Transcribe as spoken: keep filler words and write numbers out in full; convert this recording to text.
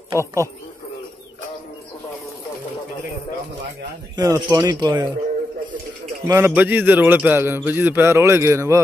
पानी पाया मैं ना बजी दे रोले पै गए, बजी दे पैर रोले गए ने। वाह।